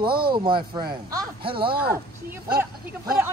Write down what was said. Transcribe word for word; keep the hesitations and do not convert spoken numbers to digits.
Hello, my friend. Ah, Hello. Ah, he can put it, he can put it on.